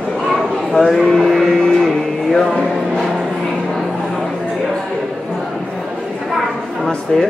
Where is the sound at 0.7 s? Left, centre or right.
Centre.